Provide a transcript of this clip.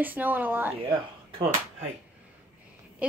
Snowing a lot. Yeah, come on. Hey.